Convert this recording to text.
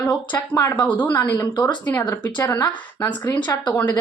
ಹೋಗಿ ಚೆಕ್ ಮಾಡಬಹುದು. ನಾನು ಇಲ್ಲಿ ನಿಮ್ಗೆ ತೋರಿಸ್ತೀನಿ ಅದರ ಪಿಕ್ಚರನ್ನು. ನಾನು ಸ್ಕ್ರೀನ್ಶಾಟ್ ತೊಗೊಂಡಿದ್ದೆ.